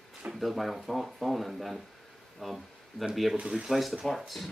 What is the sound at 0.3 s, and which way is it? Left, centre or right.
Speech, centre.